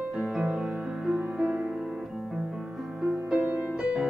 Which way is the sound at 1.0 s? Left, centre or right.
Centre.